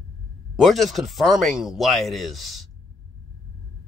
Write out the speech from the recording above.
We're just confirming why it is.